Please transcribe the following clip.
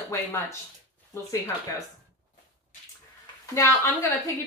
Weigh much. We'll see how it goes. Now I'm going to piggyback.